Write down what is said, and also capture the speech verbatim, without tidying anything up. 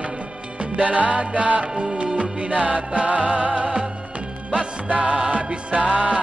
Dalaga o binata, basta Bisaya.